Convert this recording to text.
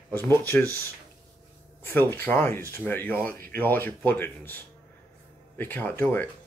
As much as Phil tries to make Yorkshire puddings, he can't do it.